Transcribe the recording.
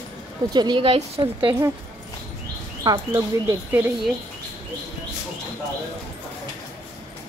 तो चलिए गाइस चलते हैं, आप लोग भी देखते रहिए।